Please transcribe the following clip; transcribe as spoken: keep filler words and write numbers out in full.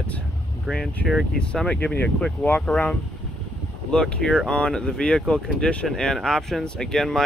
Grand Cherokee Summit, giving you a quick walk around look here on the vehicle condition and options. Again, my